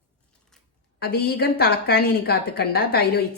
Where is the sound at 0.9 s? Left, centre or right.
Left.